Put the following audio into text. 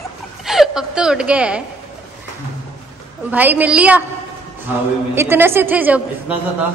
अब तो उठ गए हैं भाई। मिल लिया? हाँ, इतने से थे जब। इतना सा था।